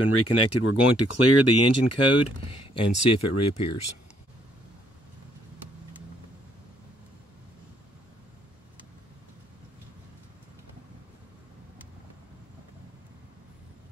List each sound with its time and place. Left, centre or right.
0.1 s speech: left